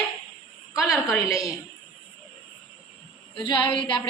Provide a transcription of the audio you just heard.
Colour કરી લઈએ. તો જો આવી રીતે આપણે.